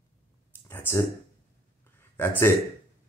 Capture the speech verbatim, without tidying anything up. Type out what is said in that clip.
That's it. That's it.